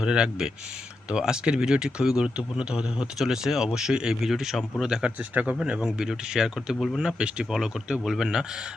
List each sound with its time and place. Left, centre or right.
0.0 s speech: centre
3.2 s speech: centre
5.3 s speech: right
5.8 s speech: centre
6.7 s speech: centre
7.0 s speech: centre